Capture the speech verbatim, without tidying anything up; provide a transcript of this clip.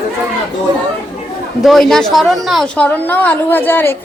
দই না, শরণ নাও, শরণ নাও, আলু ভাজা আর।